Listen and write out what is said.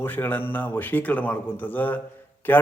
ಅಂಶಗಳನ್ನು ವಶೀಕರಣ ಮಾಡ್ಕೊತದ.